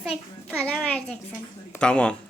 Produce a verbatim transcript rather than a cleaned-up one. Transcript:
Para vereceksin. Tamam.